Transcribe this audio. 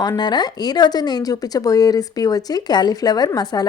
బాగున్నారా? ఈరోజు నేను చూపించబోయే రెసిపీ వచ్చి క్యాలీఫ్లవర్ మసాలా.